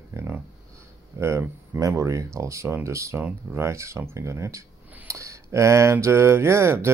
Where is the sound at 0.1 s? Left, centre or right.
Right.